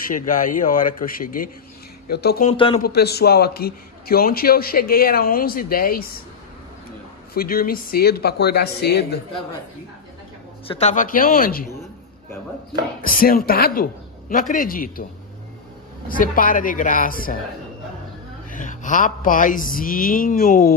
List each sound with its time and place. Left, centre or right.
0.3 s a man's voice: left
2.5 s a man's voice: centre
2.8 s a man's voice: left
7.3 s speech: left
10.7 s a man's voice: left
13.0 s a man's voice: left
16.1 s a man's voice: left
18.5 s a man's voice: left